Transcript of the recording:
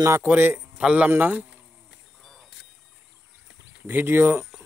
না করে পারলাম না। ভিডিও।